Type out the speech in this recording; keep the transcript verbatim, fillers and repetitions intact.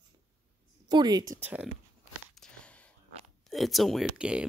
forty-eight to ten. It's a weird game.